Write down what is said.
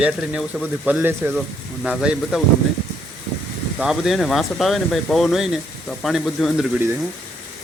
Battery ને એવું છે બધું પલ્લે છે, તો ના જાય બતાવું તમને. તો આ બધું એને વાસટ આવે ને ભાઈ, પવન હોય ને તો પાણી બધું અંદર ગળી જાય. હું.